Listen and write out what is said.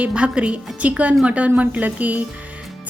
भाकरी. Chicken mutton म्हटलं की.